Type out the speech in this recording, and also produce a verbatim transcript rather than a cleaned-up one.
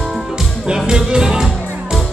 Y'all feel good?